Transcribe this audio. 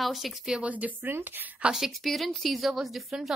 How Shakespeare was different, how Shakespearean Caesar was different from